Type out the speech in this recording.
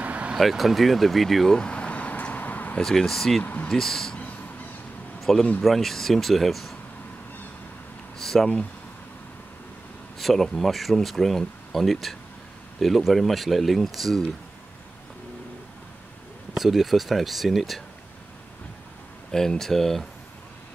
I continue the video. As you can see, this fallen branch seems to have some sort of mushrooms growing on it. They look very much like lingzhi. So the first time I've seen it. And